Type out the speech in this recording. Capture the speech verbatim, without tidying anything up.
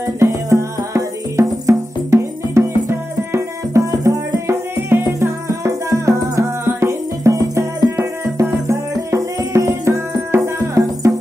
बनवारी। इनके चरण पकड़ लेना दान, इनके चरण पकड़ लेना दान।